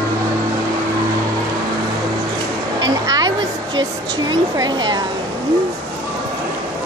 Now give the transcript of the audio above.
And I was just cheering for him.